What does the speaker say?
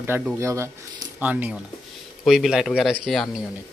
Dead हो गया हुआ है, ऑन नहीं होना, कोई भी लाइट वगैरह इसकी ऑन नहीं होनी।